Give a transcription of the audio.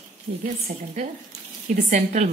ಈಗ ಸೆಕೆಂಡ್ ಇದು ಸೆಂಟ್ರಲ್.